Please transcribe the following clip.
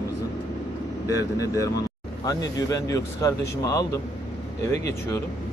Derdine derman. Anne diyor, ben diyor kız kardeşimi aldım. Eve geçiyorum.